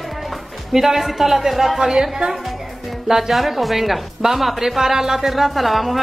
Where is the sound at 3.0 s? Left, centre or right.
Centre.